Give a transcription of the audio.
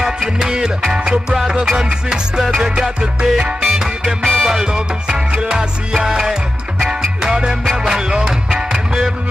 What we need. So brothers and sisters, you got to take heed. Them never love Selassie I. Lord, them never love. Them never.